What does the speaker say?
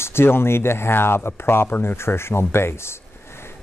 Still need to have a proper nutritional base.